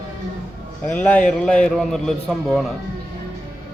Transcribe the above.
അങ്ങനെ layer layer വന്നിട്ടുള്ളൊരു സംഭവമാണ്.